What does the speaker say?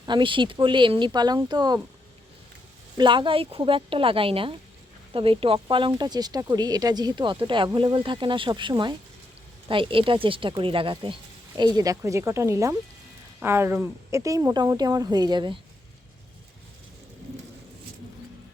আমি শীত পড়লে এমনি পালং তো লাগাই, খুব একটা লাগাই না, তবে টক পালংটা চেষ্টা করি। এটা যেহেতু অতটা অ্যাভেলেবল থাকে না সব সময়, তাই এটা চেষ্টা করি লাগাতে। এই যে দেখো যে কটা নিলাম, আর এতেই মোটামুটি আমার হয়ে যাবে।